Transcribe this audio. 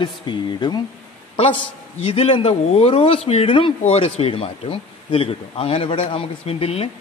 സ്പീഡും പ്ലസ് ഇതിലെന്താ ഓരോ സ്പീഡിനും ഓരോ സ്പീഡ് മാറ്റവും ഇതിൽ കിട്ടും. അങ്ങനെ ഇവിടെ നമുക്ക് സ്പിൻഡിലിന്